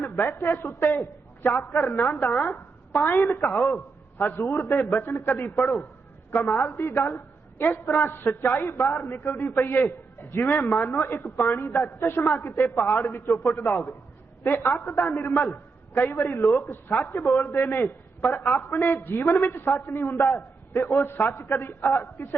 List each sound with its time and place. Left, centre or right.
0.2 s speech: left
2.9 s speech: left
3.3 s a man's voice: left
4.4 s speech: left
4.9 s speech: left
8.2 s speech: left
8.4 s speech: left
9.6 s speech: left
12.7 s speech: left
13.0 s a man's voice: left
19.9 s speech: left